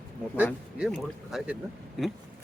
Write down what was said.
मोठे हे मोठे खायचे ना. हं?